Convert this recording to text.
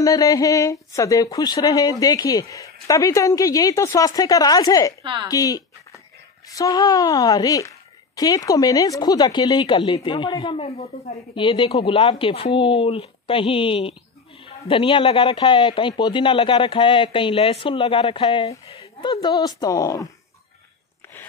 रहें, सदैव खुश रहें। देखिए तभी तो इनके यही तो स्वास्थ्य का राज है। हाँ। कि सारे खेत को मैनेज खुद अकेले ही कर लेते हैं। ये देखो गुलाब के फूल, कहीं धनिया लगा रखा है, कहीं पुदीना लगा रखा है, कहीं लहसुन लगा रखा है। तो दोस्तों।